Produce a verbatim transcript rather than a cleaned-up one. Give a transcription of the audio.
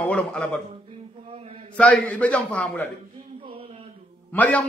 Wala mu alabatu sai ibe jam fahamula de Mariam.